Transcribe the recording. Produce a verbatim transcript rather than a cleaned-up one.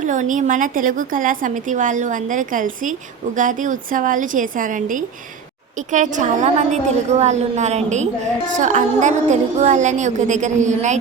లోని మన తెలుగు కళా సమితి వాళ్ళు అందరూ కలిసి ఉగాది ఉత్సవాలు చేశారండి. ఇక్కడ చాలామంది తెలుగు వాళ్ళు ఉన్నారండి. సో అందరూ తెలుగు వాళ్ళని ఒక దగ్గర యునైట్.